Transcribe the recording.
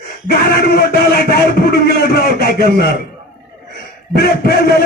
गाराड मोठा आला, टायर फुटून गेला, ड्रायव्हर काय करणार? ब्रेक फेल झाले.